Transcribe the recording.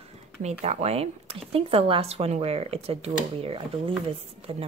Made that way. I think the last one where it's a dual reader, I believe, is the